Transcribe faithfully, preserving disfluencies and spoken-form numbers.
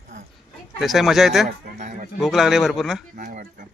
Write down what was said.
देसाई, मजा येते? भूक लागली भरपूर ना? नाही वाटतं.